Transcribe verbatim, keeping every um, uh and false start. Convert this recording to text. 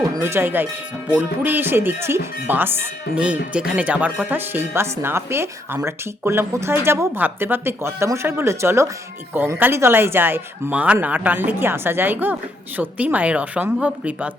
অন্য জায়গায়। বোলপুরে এসে দেখছি বাস নেই, যেখানে যাবার কথা সেই বাস না পেয়ে আমরা ঠিক করলাম কোথায় যাব। ভাবতে ভাবতে কর্তামশাই বললো, চলো এই কঙ্কালীতলায় যাই, মা না টানলে কি আসা যায় গো? সত্যি মায়ের অসম্ভব কৃপা।